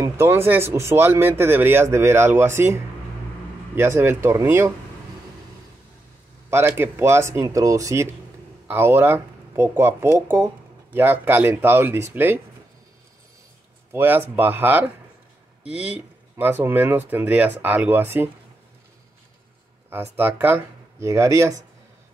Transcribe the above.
Entonces usualmente deberías de ver algo así. Ya se ve el tornillo, para que puedas introducir ahora poco a poco, ya calentado el display, puedas bajar y más o menos tendrías algo así. Hasta acá llegarías.